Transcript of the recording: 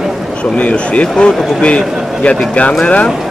Ψωμίους ήχου, το κουμπί για την κάμερα.